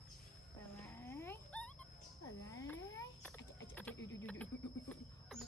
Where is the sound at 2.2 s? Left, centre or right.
Centre.